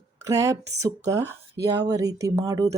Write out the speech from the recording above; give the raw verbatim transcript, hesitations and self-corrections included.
Crab ಸುಕ್ಕ ಯಾವ ರೀತಿ ಮಾಡುವುದು.